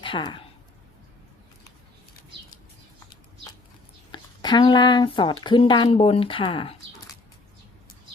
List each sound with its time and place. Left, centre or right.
0.0 s speech: centre
4.1 s speech: centre